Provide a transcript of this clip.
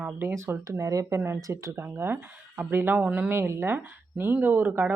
அப்படின்னு சொல்லிட்டு நிறைய பேர் நினச்சிட்ருக்காங்க. அப்படிலாம் ஒன்றுமே இல்லை. நீங்கள் ஒரு கடை.